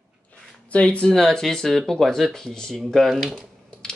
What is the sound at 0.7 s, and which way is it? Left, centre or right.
Speech, left.